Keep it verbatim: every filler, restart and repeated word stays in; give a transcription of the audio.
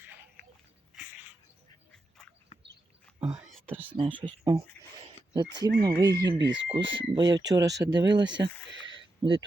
Ой, страшне щось. О, зацвів новий гібіскус, бо я вчора ще дивилася, були.